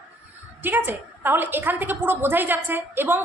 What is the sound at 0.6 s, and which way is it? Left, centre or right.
A woman's voice, right.